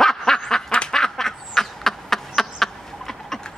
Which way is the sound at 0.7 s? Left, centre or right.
Left.